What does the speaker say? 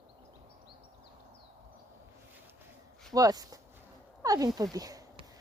Воск. А він побіг.